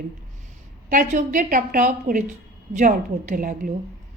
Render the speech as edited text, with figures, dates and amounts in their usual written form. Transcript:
তার চোখ দিয়ে টপ টপ করে জল পড়তে লাগলো।